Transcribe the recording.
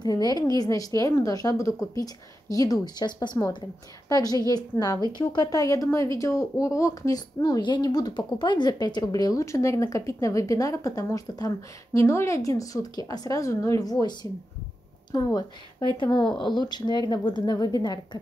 Энергии, значит, я ему должна буду купить еду. Сейчас посмотрим. Также есть навыки у кота. Я думаю, видеоурок не, ну, я не буду покупать за 5 рублей. Лучше, наверное, копить на вебинар, потому что там не 0,1 в сутки, а сразу 0,8. Вот. Поэтому лучше, наверное, буду на вебинар.